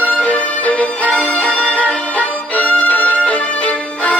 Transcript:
(no speech)